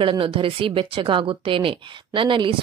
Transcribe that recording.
ಧರಿಸಿ ಬೆಚ್ಚಗಾಗುತ್ತೇನೆ. ನನ್ನಲ್ಲಿ.